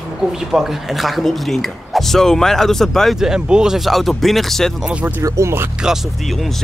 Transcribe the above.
Mijn koffietje pakken en dan ga ik hem opdrinken. Zo, mijn auto staat buiten en Boris heeft zijn auto binnengezet, want anders wordt hij weer ondergekrast of die